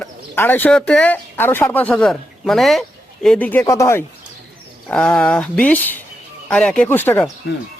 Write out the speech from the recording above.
250-তে আরো 5,500, মানে এদিকে কত হয়? 20 আর 1 21 টাকা।